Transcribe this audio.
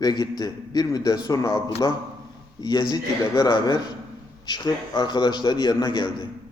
Ve gitti. Bir müddet sonra Abdullah Yezid ile beraber çıkıp arkadaşları yanına geldi.